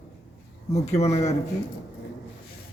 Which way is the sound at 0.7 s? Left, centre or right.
Left.